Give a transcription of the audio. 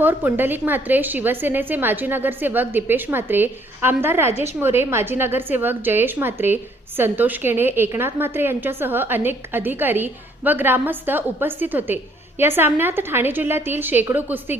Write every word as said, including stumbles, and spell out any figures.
पुंडलिक म्हात्रे, शिवसेनेचे माजी नगरसेवक दीपेश म्हात्रे, आमदार राजेश मोरे, माजी नगरसेवक जयेश म्हात्रे, संतोष केणे, एकनाथ म्हात्रे यांच्यासह अनेक अधिकारी व ग्रामस्थ उपस्थित होते. या सामन्यात ठाणे जिल्ह्यातील शेकडो कुस्ती.